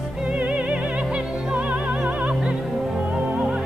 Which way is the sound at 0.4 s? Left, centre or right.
Right.